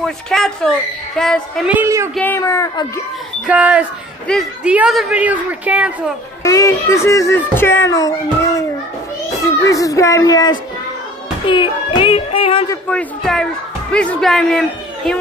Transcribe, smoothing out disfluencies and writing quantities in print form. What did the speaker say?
Was canceled because Emilio Gamer, because the other videos were canceled. This is his channel, Emilio. So please subscribe. He has 840 subscribers. Please subscribe him. He